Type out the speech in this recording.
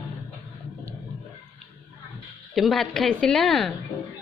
তুমি ভাত খাইছিলা?